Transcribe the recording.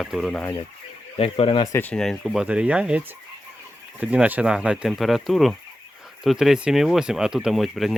Температуру наганять. Як перенасичення інкубаторі яєць, тоді починає гнати температуру. Тут 37,8, а тут можуть.